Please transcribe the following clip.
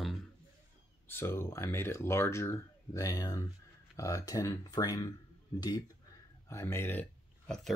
So I made it larger than 10 frame deep. I made it a